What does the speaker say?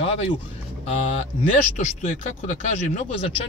Nešto što je, kako da kažem, mnogo značajnije.